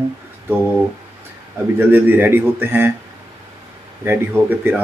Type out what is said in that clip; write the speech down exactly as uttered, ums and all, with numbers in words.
तो अभी जल्दी जल्दी रेडी होते हैं, रेडी होके फिर।